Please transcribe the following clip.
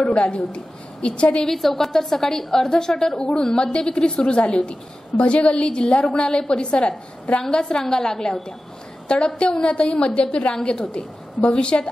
उडाली होती. इच्छादेवी चौकात तर सकाळी अर्ध शटर उघडून मद्यविक्री सुरू झाली होती. भजेगल्ली, जिल्हा रुग्णालय परिसरात रांगाच रांगा लागल्या होत्या. तडपत्या उन्हातही मद्यपी रांगेत होते. भविष्यात.